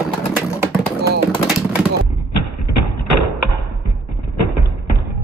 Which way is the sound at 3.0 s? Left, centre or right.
Left.